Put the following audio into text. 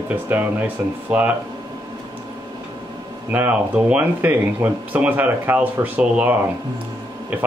Get this down nice and flat. Now, the one thing, when someone's had a callus for so long, if